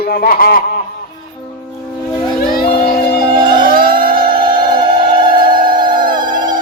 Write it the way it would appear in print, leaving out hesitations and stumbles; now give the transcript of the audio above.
নমঃ।